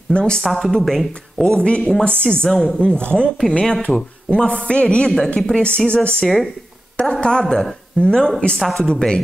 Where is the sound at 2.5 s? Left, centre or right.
Centre.